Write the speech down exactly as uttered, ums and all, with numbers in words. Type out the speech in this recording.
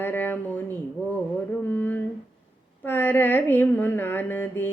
முனிவோரும் பரவி முன் அனுதி.